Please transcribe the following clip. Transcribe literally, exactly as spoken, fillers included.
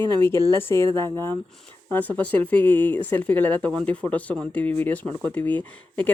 ನಾವೀಗೆಲ್ಲ ಸೇರಿದಾಗ ಸ್ವಲ್ಪ selfie ಸೆಲ್ಫಿಗಳೆಲ್ಲ ತೊಗೊತೀವಿ, photos ತೊಗೊತೀವಿ, videos ಮಾಡ್ಕೋತೀವಿ. ಯಾಕೆ.